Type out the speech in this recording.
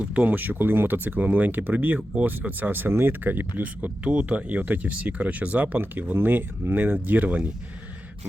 В тому, що коли мотоцикл маленький пробіг, ось оця вся нитка, і плюс отута, і от ці всі, коротше, запанки, вони не надірвані.